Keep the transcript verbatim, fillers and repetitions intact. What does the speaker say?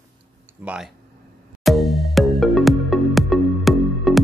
Bye.